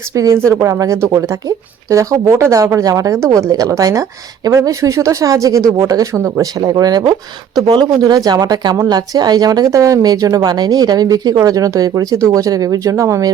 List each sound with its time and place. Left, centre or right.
0.3 s a woman's voice: right
6.6 s speech: right
7.9 s a woman's voice: right
8.9 s speech: right
9.6 s a woman's voice: right